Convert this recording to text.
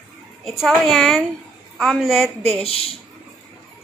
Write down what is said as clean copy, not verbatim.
Italian omelette dish.